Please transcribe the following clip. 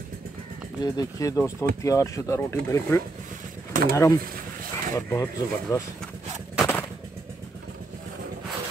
ये देखिए दोस्तों, तैयार शुदा रोटी बिल्कुल नरम और बहुत ज़बरदस्त।